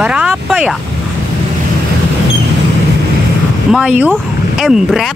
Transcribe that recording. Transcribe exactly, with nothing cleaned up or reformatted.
Apa ya? Mayuh embret.